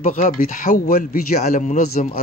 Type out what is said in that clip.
بقى بيتحول، بيجي على منظم.